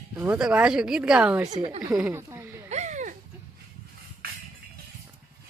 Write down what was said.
હું તો આશુ ગીત ગાવા મળશે.